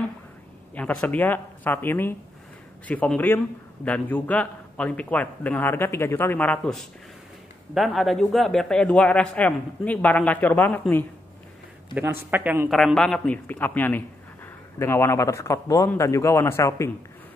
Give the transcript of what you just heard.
Yang tersedia saat ini Seafoam Green dan juga Olympic White dengan harga 3.500.000. Dan ada juga BTE 2 RSM. Ini barang gacor banget nih. Dengan spek yang keren banget nih pick up-nya nih. Dengan warna butterscotch blonde dan juga warna selfing.